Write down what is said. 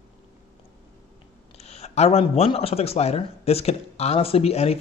I run one Autarchic Slider. This could honestly be any